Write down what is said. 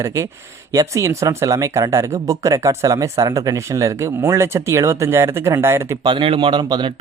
இருக்குது. FC, insurance எல்லாமே கரண்ட்டாக இருக்குது. புக் ரெக்கார்ட்ஸ் எல்லாமே சரண்டர் கண்டிஷனில் இருக்குது. 3,75,000க்கு 2017 மாடலும் 18.